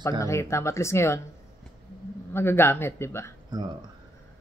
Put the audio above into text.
Pag nakita mo, at least ngayon, magagamit, di ba? Oo.